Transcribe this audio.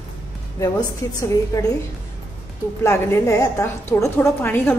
व्यवस्थित सगळीकडे तूप लागलेलं आहे. आता थोडं थोडं पाणी घालून.